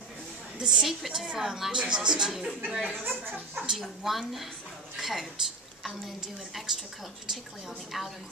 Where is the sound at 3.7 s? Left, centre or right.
Centre.